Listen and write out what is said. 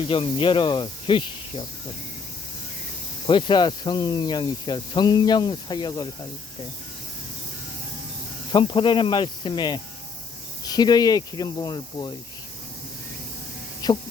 좀 열어 주시옵소서. 보사 성령이셔 성령 사역을 할 때 선포되는 말씀에 치료의 기름 부음을 부어주시고.